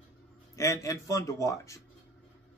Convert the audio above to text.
And fun to watch.